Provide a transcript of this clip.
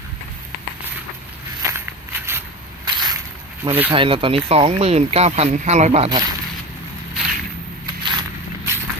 ไม่ได้ใช้แล้วตอนนี้29,500 บาทครับ